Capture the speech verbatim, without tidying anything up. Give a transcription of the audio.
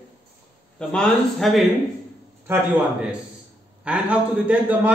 The months having thirty-one days. And how to detect the month?